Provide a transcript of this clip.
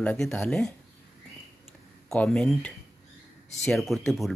লাগে তাহলে comment, share করতে ভুলবেন।